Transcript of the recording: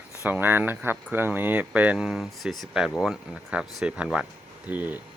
ส่งงานนะครับ เครื่องนี้เป็น 48 โวลต์นะครับ 4,000 วัตต์ที่